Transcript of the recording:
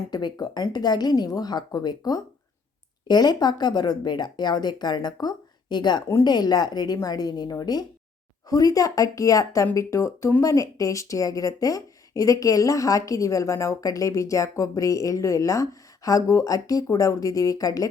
ಅಂಟಬೇಕು. ಅಂಟದಾಗಲೇ ನೀವು ಹಾಕ್ಕೋಬೇಕು. ಎಳೆ ಪಾಕ ಬರೋದು ಬೇಡ ಯಾವುದೇ ಕಾರಣಕ್ಕೂ. ಈಗ ಉಂಡೆ ಎಲ್ಲ ರೆಡಿ ಮಾಡಿದ್ದೀನಿ ನೋಡಿ. ಹುರಿದ ಅಕ್ಕಿಯ ತಂಬಿಟ್ಟು ತುಂಬಾ ಟೇಸ್ಟಿಯಾಗಿರುತ್ತೆ. ಇದಕ್ಕೆ ಎಲ್ಲ ಹಾಕಿದ್ದೀವಲ್ವ ನಾವು, ಕಡಲೆ ಬೀಜ, ಕೊಬ್ಬರಿ, ಎಳ್ಳು ಎಲ್ಲ, ಹಾಗೂ ಅಕ್ಕಿ ಕೂಡ ಹುರಿದಿದ್ದೀವಿ, ಕಡಲೆ.